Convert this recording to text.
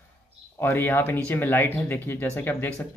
और यहाँ पे नीचे में लाइट है, देखिए जैसा कि आप देख सकते हैं।